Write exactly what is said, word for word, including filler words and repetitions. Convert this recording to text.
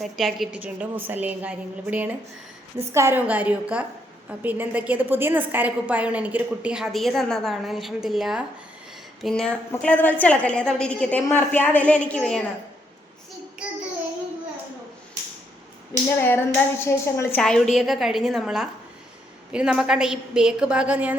സെറ്റാക്കി ഇട്ടിട്ടുണ്ട് മുസല്ലയും കാര്യങ്ങളും. ഇവിടെയാണ് നിസ്കാരവും കാര്യമൊക്കെ. പിന്നെ എന്തൊക്കെയത്, പുതിയ നിസ്കാരക്കുപ്പായമാണ് എനിക്കൊരു കുട്ടി ഹദിയ തന്നതാണ്, അൽഹംദുലില്ലാ. പിന്നെ മക്കളെ അത് വലിച്ചിളക്കല്ലേ, അത് അവിടെ ഇരിക്കട്ടെ. M R P ആ വില എനിക്ക് വേണം. പിന്നെ വേറെന്താ വിശേഷങ്ങൾ? ചായ കുടിയൊക്കെ കഴിഞ്ഞ് നമ്മളാ. പിന്നെ നമുക്കാണ്ട് ഈ ബേക്ക് ഭാഗം ഞാൻ.